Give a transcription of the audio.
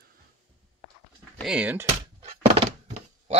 And